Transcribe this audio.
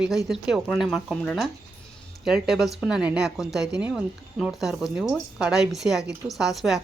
ಈಗ ಇದಕ್ಕೆ ಒಗ್ಗರಣೆ ಮಾಡ್ಕೊಂಬಿಡೋಣ. 2 ಟೇಬಲ್ ಸ್ಪೂನ್ ನಾನು ಎಣ್ಣೆ ಹಾಕ್ಕೊತಾ ಇದ್ದೀನಿ. ಒಂದು ನೋಡ್ತಾ ಇರ್ಬೋದು ನೀವು, ಕಡಾಯಿ ಬಿಸಿ ಆಗಿತ್ತು, ಸಾಸಿವೆ.